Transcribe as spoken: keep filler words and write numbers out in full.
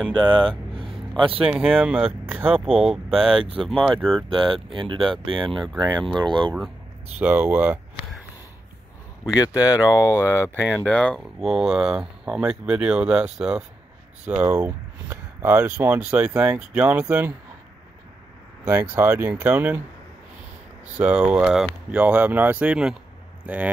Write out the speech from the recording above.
And uh, I sent him a couple bags of my dirt that ended up being a gram, a little over. So uh, we get that all uh, panned out. We'll uh, I'll make a video of that stuff. So I just wanted to say thanks, Jonathan. Thanks, Heidi and Conan. So uh, y'all have a nice evening. And